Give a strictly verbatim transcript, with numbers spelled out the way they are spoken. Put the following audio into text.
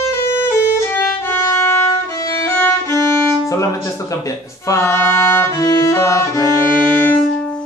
Solamente esto cambia. Fa, mi, fa, re.